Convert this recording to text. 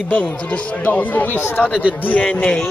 Bones, we studied the DNA.